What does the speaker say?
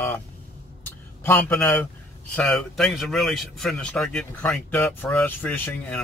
Pompano. So things are really finna start getting cranked up for us fishing, and